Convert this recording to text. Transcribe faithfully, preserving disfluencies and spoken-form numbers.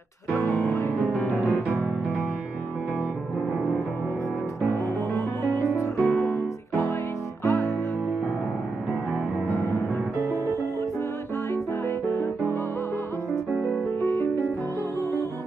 Treu. Doch getrost, trotzig euch allen, unser Mut verleiht eine Macht, nämlich groß.